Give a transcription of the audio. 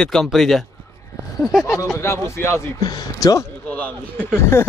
Kam príde. Parobek, nabrúsi jazyk. Čo? Chodami.